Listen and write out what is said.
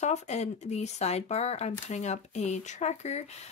Off in the sidebar, I'm putting up a tracker.